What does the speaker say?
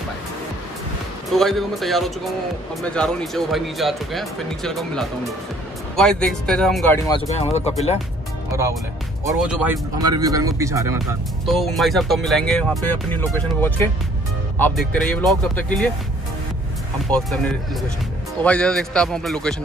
Bye. तो भाई देखो मैं तैयार हो चुका हूँ, अब मैं जा रहा हूँ नीचे। वो भाई नीचे आ चुके हैं, फिर नीचे रखा मिलाता हूँ लोगों से। भाई देख सकते हैं हम गाड़ी में आ चुके हैं, हमारा कपिल है और राहुल है, और वो जो भाई हमारे रिव्यू करेंगे पीछे आ रहे हैं हमारे साथ। तो उन भाई साहब तब मिलाएंगे वहाँ पे अपनी लोकेशन पर पहुँच के। आप देखते रहिए ब्लॉग, तब तक के लिए हम पहुँचते हैं अपने लोकेशन पे। तो भाई जैसा देखते हैं आप हम अपने लोकेशन।